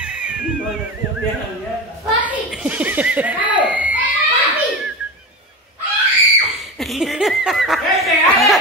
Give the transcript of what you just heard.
No, yo estoy bien mierda. Papi. ¡Papi!